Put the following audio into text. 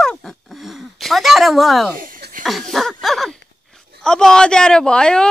अँध्यारो भयो। अब अँध्यारो भयो।